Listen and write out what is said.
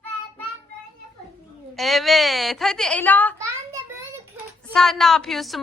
Ben böyle yapabiliyorum. Evet. Hadi Ela. Ben de böyle kötü. Sen ne yapıyorsun?